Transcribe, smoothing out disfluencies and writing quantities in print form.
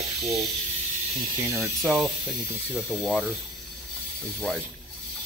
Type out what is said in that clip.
Actual container itself, and you can see that the water is rising.